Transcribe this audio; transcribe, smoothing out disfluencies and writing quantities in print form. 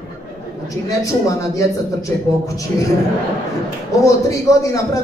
Znači, nečuvana djeca trče po kući. Ovo 3 godina pravi.